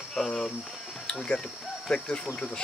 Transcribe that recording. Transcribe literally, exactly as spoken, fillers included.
Um, we got to take this one to the